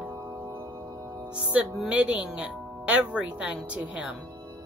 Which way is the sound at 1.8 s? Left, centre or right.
Centre.